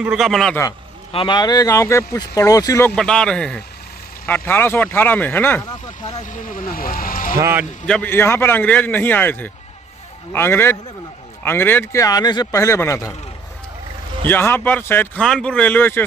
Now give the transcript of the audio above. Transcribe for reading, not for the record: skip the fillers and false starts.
का बना था। हमारे गांव के कुछ पड़ोसी लोग बता रहे हैं 1818 में, है ना? 1818 ईस्वी में बना हुआ था। हाँ, जब यहाँ पर अंग्रेज नहीं आए थे, अंग्रेज के आने से पहले बना था। यहाँ पर सैदखानपुर रेलवे स्टेशन।